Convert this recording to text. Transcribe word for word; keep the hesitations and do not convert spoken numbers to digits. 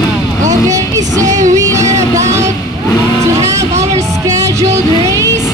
Okay, so we are about to have our scheduled race.